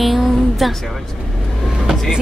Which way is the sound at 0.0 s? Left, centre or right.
Centre.